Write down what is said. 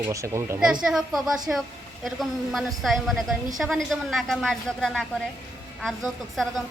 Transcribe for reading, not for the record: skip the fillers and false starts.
প্রবাসে কোনটা? দেশে হোক প্রবাসে হোক এরকম মানুষ চাই, মনে করে নিশাবানি যেমন না করে, মার ঝগড়া না করে, আর যৌতুক ছাড়া যেমন।